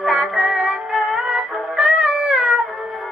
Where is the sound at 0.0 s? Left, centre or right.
Centre.